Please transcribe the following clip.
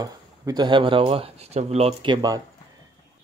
अभी तो है भरा हुआ, जब व्लॉग के बाद।